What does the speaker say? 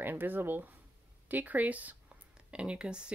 Invisible decrease, and you can see.